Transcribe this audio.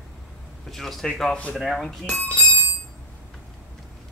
But you'll just take off with an Allen key.